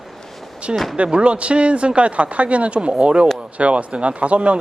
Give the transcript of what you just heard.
7인승. 근데 물론 7인승까지 다 타기는 좀 어려워요. 제가 봤을 때는 한 5명.